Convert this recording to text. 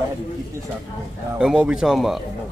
And what we talking about?